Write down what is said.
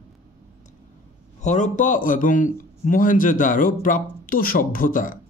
হরপ্পা এবং মহেঞ্জোদারো প্রাপ্ত সভ্যতা।